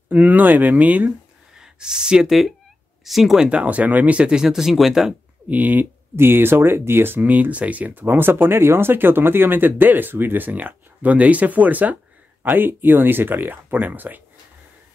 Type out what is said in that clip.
9750, o sea, 9750 y sobre 10.600. Vamos a poner y vamos a ver que automáticamente debe subir de señal. Donde dice fuerza, ahí, y donde dice calidad. Ponemos ahí.